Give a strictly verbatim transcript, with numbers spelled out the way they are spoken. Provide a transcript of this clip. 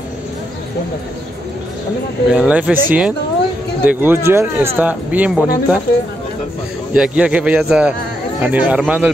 Vean, la F cien de Goodyear está bien bonita. Y aquí el jefe ya está armando el